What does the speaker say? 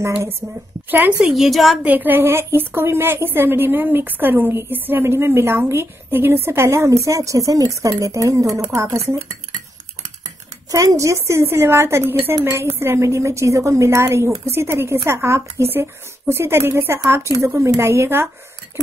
है इसमें। फ्रेंड्स, ये जो आप देख रहे हैं इसको भी मैं इस रेमेडी में मिक्स करूंगी, इस रेमेडी में मिलाऊंगी, लेकिन उससे पहले हम इसे अच्छे से मिक्स कर लेते हैं इन दोनों को आपस में। फ्रेंड्स, जिस सिलसिलेवार तरीके से मैं इस रेमेडी में चीज़ों को मिला रही हूँ उसी तरीके से आप चीज़ों को मिलाइएगा।